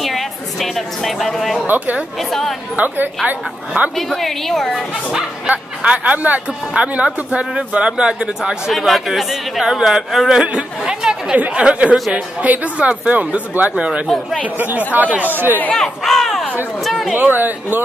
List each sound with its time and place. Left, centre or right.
0.0 s a woman's voice: centre
1.7 s speech: right
2.1 s speech: centre
2.7 s speech: right
3.9 s speech: centre
5.5 s speech: right
8.7 s speech: centre
10.8 s chatter: centre
11.3 s speech: right
14.0 s speech: centre
14.6 s a man's voice: right
15.7 s speech: centre
16.8 s a sound: centre
17.1 s a man's voice: right